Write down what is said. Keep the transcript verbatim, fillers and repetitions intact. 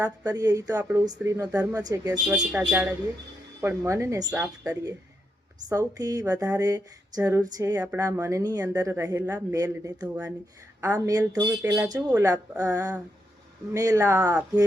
સાફ કરીએ એ તો આપણું સ્ત્રીનો ધર્મ છે કે સ્વચ્છતા જાળવીએ, પણ મનને સાફ કરીએ. સૌથી વધારે જરૂર છે આપણા મનની અંદર રહેલા મેલને ધોવાની. આ મેલ ધોવે પહેલાં જુઓ, ઓલા મેલા.